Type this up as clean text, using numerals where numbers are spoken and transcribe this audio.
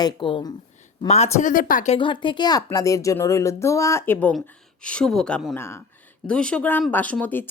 আলাইকুম। মা ছেলেদের পাকের ঘর থেকে আপনাদের জন্য রইল দোয়া এবং শুভকামনা। 200 গ্রাম বাসমতি।